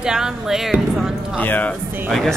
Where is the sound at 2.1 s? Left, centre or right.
Centre.